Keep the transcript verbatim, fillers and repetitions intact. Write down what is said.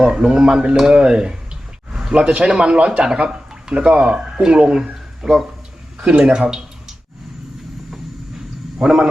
ลงน้ำมันไปเลย เราจะใช้น้ำมันร้อนจัดนะครับ แล้วก็กุ้งลงแล้วก็ขึ้นเลยนะครับ พอน้ำมัน